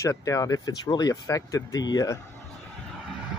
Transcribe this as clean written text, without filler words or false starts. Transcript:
Shut down, if it's really affected the